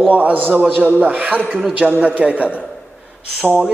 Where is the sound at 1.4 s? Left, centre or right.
Centre.